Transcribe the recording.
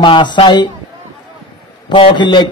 Maasai pooki le.